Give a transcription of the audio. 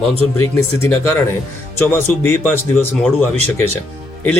Monsoon બ્રેકની સ્થિતિના કારણે ચોમાસું 2-5 દિવસ મોડું આવી શકે છે. એટલે.